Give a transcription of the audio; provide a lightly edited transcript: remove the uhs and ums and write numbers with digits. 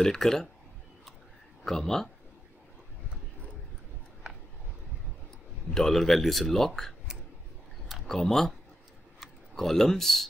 Select करा, comma, dollar value lock, comma, columns.